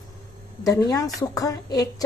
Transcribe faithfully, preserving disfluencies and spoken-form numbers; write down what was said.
धनिया सूखा एक।